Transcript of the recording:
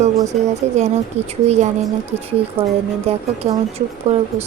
বসে গেছে, যেন কিছুই জানে না, কিছুই করেনি। দেখো কেমন চুপ করে বসে।